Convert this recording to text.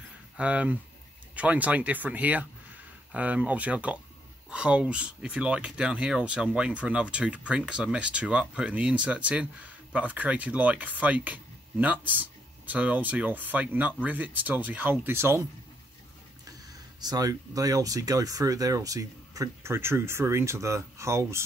Trying something different here. Obviously I've got holes, if you like, down here. Obviously I'm waiting for another two to print because I messed two up putting the inserts in, but I've created like fake nuts, so obviously, or fake nut rivets to obviously hold this on. So they obviously go through, they obviously protrude through into the holes.